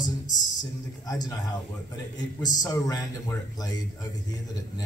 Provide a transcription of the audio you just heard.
Syndicate. I don't know how it worked, but it was so random where it played over here that it never.